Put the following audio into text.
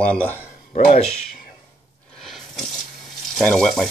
On the brush. Kind of wet my